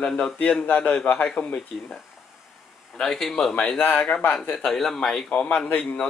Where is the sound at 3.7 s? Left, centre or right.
Left.